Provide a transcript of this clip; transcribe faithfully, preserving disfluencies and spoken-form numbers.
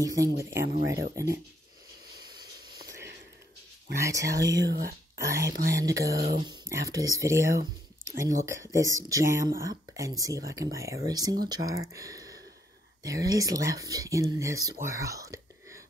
Anything with amaretto in it. When I tell you I plan to go after this video and look this jam up and see if I can buy every single jar there is left in this world.